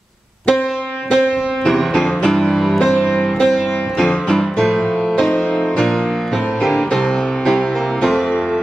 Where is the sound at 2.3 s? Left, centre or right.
Centre.